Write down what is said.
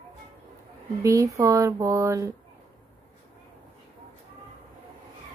B for ball.